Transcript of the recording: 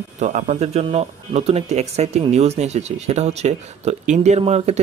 তো আপনাদের জন্য নতুন একটি এক্সাইটিং নিউজ নিয়ে এসেছি, সেটা হচ্ছে তো ইন্ডিয়ার মার্কেটে।